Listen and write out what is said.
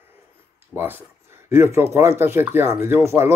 Basta. Io ho 47 anni, devo fare.